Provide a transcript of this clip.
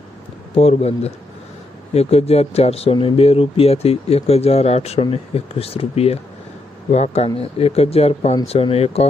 પોરબંદર 1402 રૂપિયાથી 1821 રૂપિયા. વાંકાનેર 1551.